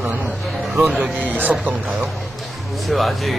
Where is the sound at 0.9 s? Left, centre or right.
Right.